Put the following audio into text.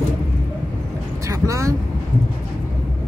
Tableau.